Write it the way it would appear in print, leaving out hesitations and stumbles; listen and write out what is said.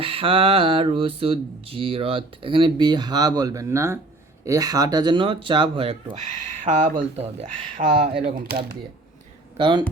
বিহারু সুজ্জিরত, এখানে বিহা বলবেন না, এই হাটা যেন চাপ হয় একটু, হা বলতে হবে, হা এরকম চাপ দিয়ে, কারণ।